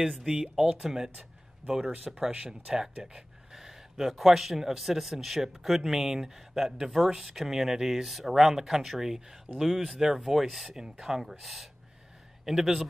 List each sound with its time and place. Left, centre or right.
0.2 s speech: centre
1.7 s a man's voice: right; by 10.8 s centre
10.8 s speech: centre